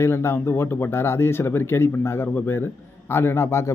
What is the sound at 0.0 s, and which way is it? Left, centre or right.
Speech, left.